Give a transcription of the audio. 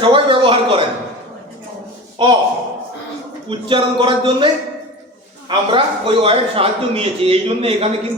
সবাই ব্যবহার করেন। অ উচ্চারণ করার জন্যে আমরা ওই অয়ের সাহায্য নিয়েছি, এই জন্য এখানে কিন্তু।